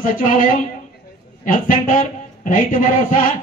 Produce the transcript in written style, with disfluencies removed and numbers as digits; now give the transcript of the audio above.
సచివాలయం, health centre, Rythu Bharosa.